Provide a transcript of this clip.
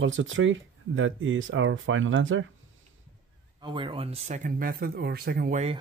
Equals to 3. That is our final answer. Now we're on second method or second way.